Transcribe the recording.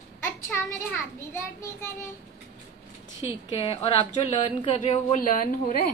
अच्छा, मेरे हाथ भी दर्द नहीं करे। ठीक है, और आप जो लर्न कर रहे हो वो लर्न हो रहा है?